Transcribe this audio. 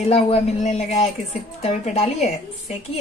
बेला हुआ मिलने लगा है कि सिर्फ तवे पे डालिए, सेकिए।